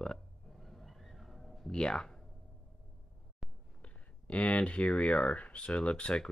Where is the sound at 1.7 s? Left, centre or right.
Centre.